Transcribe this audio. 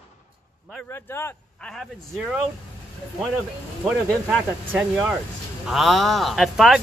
My red dot, I have it zeroed. Point of impact at 10 yards. Ah. At 5.